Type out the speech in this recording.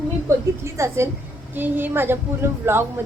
तुम्ही बघितलीच असेल की ही माझ्या पूर्ण व्लॉगमध्ये.